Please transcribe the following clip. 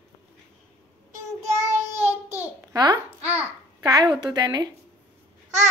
हा, काय होतं त्याने?